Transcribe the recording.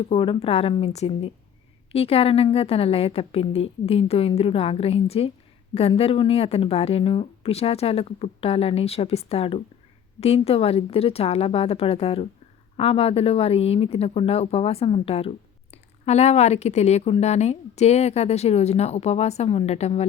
కోవడం ప్రారంభించింది. ఈ కారణంగా తన లయ తప్పింది. దీంతో ఇంద్రుడు ఆగ్రహించి గంధర్వుని, అతని భార్యను పిశాచాలకు పుట్టాలని శపిస్తాడు. దీంతో వారిద్దరూ చాలా బాధపడతారు. ఆ బాధలో వారు ఏమీ తినకుండా ఉపవాసం ఉంటారు. అలా వారికి తెలియకుండానే జయ ఏకాదశి రోజున ఉపవాసం ఉండటం వల్ల.